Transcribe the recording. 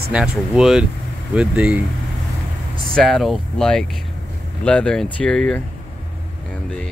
It's natural wood with the saddle-like leather interior and the